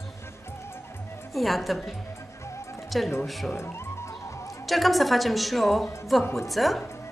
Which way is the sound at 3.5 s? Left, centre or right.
Left.